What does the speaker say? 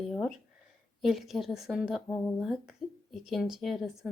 İlk yarısında Oğlak, ikinci yarısında.